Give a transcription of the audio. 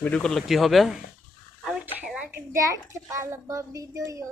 Video করলে কি হবে? আমি খেলাকে দেখতে পারলাম ভিডিও।